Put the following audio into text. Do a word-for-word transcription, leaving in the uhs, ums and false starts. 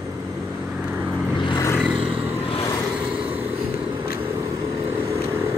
(no speech)